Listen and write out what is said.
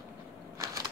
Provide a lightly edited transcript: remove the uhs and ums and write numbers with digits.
(no speech)